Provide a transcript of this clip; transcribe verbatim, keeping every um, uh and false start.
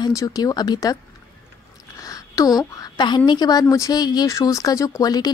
पहन चुकी हूँ अभी तक। तो पहनने के बाद मुझे ये शूज़ का जो क्वालिटी।